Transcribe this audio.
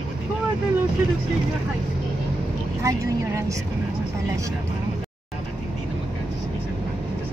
Kumadalaw siya ng senior high school. Ah, junior high school pala siya.